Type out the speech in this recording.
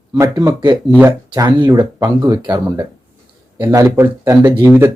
മറ്റുമൊക്കെ നിയ ചാനലിലൂടെ പങ്കുവെക്കാറുമുണ്ട്. എന്നാലിപ്പോൾ തന്റെ ജീവിതത്തിൽ.